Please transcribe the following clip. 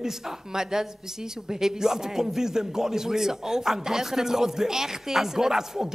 Are. Maar dat is precies hoe baby's You have to zijn. Convince them God is real Je moet ze overtuigen and God still dat God loves them echt is and God has forgiven.